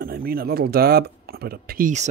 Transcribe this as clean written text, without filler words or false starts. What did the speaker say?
And I mean a little dab, about a pea